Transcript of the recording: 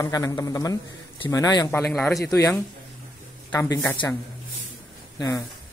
Kandang teman-teman, dimana yang paling laris itu yang kambing kacang. Nah,